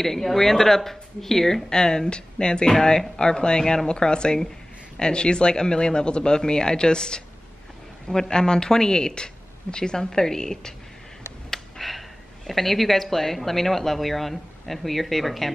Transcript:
We ended up here and Nancy and I are playing Animal Crossing, and she's like a million levels above me. I'm on 28 and she's on 38. If any of you guys play, let me know what level you're on and who your favorite camper.